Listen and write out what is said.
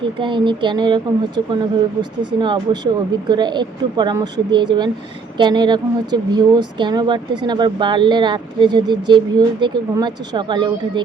কী কাহিনী, কেন এরকম হচ্ছে কোনোভাবে বুঝতেছি না। অবশ্যই অভিজ্ঞরা একটু পরামর্শ দিয়ে যাবেন কেন এরকম হচ্ছে, ভিউজ কেন বাড়তেছে না। আবার বাড়লে রাত্রে যদি যে ভিউজ দেখে ঘুমাচ্ছি, সকালে উঠে দেখি।